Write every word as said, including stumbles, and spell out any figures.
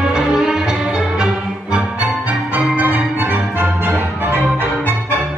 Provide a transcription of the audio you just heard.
(no speech)